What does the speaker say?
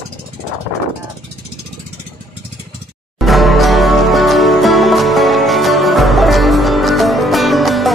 (no speech)